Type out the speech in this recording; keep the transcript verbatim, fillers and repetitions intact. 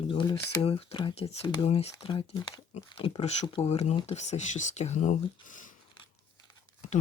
Долю, сили втратять, свідомість втратять. І прошу повернути все, що стягнули.